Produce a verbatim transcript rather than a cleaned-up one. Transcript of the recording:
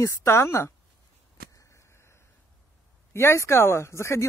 Стана. Я искала, заходила.